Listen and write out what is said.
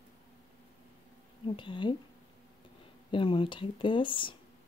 Okay. Then I'm going to take this.